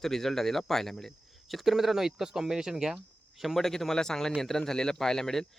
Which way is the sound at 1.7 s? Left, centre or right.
Centre.